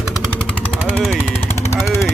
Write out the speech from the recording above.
เอ้ยเอ้ย